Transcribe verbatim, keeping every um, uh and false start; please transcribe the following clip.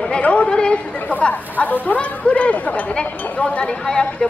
ね、ロードレースとか、あとトラックレースとかでね、どんなに速くても。